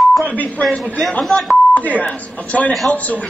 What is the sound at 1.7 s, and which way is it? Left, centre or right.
Speech, left.